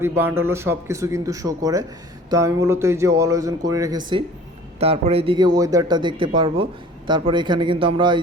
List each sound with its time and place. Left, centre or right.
0.0 s speech: centre